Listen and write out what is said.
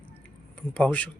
आपण पाहू शकतो.